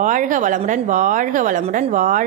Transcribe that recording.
வாழ்க வளமுடன், வாழ்க வளமுடன், வாழ்.